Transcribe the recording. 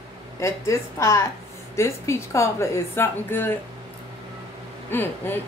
That this pie, this peach cobbler is something good.